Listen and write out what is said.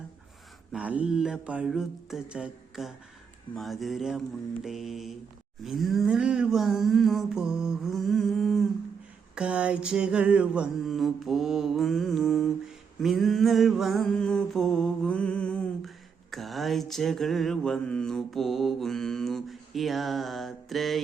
നല്ല പഴുത്ത ചക്ക മധുരമുണ്ടേ. മിന്നൽ വന്നു പോകുന്നു, കാഴ്ചകൾ വന്നു പോകുന്നു. മിന്നൽ വന്നു പോകുന്നു, കാഴ്ചകൾ വന്നു പോകുന്നു. യാത്ര.